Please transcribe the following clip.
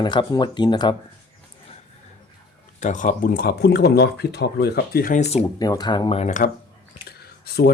นะครับงวดนี้นะครับ จะขอบบุญขอบคุณครับผมเนาะพี่ทอพรวยครับที่ให้สูตรแนวทางมานะครับ ส่วน